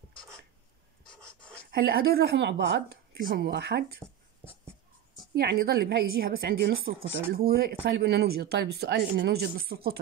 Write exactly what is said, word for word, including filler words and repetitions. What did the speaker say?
هلا هدول راحوا مع بعض، فيهم واحد، يعني ضل بهاي الجهة بس عندي نص القطر اللي هو طالب إنه نوجد، طالب السؤال إنه نوجد نص القطر.